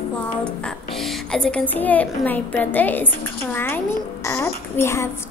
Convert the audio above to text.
Walled up. As you can see, my brother is climbing up. We have